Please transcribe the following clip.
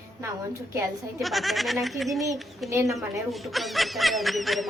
ನಾವು ಒಂಚೂರು ಕೆಲಸ ಐತೆ, ಬಟ್ಟೆ ಮೇಲೆ ಹಾಕಿದ್ದೀನಿ. ಇನ್ನೇನು ನಮ್ಮ ಮನೆಯವ್ರು ಊಟಕ್ಕೆ ಬಂದ್ಬಿಡ್ತಾರೆ, ಅಡುಗೆ ಬೇರೆ.